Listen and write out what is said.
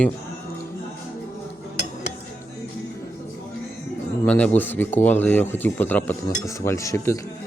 Мене бусифікували, я хотів потрапити на фестиваль Шипіт.